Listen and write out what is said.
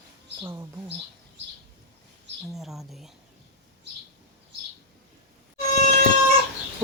Слава Богу, мене радує.